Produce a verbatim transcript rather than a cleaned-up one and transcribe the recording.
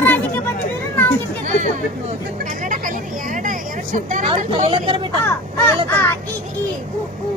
ರಾಜ್ಯಕ್ಕೆ ಬಂದಿದ್ದೀರಾ, ನಾವು ನಿಮ್ಗೆ ಕಲ್ಸ್ಕೊಡ್ತೀವಿ. ಕನ್ನಡ ಕಲೀರಿ, ಎರಡ ಎರಡು ಶಬ್ದ. ಅ, ಅ, ಆ, ಇ, ಈ, ಉ, ಊ.